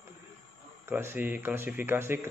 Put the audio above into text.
Klasifikasi.